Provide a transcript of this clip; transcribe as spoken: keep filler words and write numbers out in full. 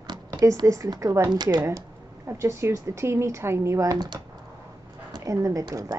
is this little one here. I've just used the teeny tiny one in the middle there.